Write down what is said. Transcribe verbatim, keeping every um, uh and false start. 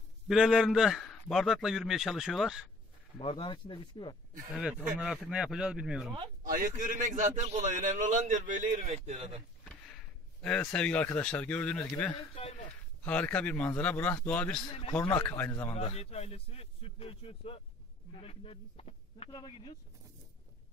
Birerlerinde bardakla yürümeye çalışıyorlar. Bardağın içinde viski var. Evet, onlar artık ne yapacağız bilmiyorum. Ayık yürümek zaten kolay. Önemli olan diyor böyle yürümek diyor adam. Evet sevgili arkadaşlar, gördüğünüz gibi harika bir manzara. Bura doğal bir korunak aynı zamanda. Kraliyet ailesi sütle içiyorsa buradakiler biz. Ne tarafa gidiyoruz?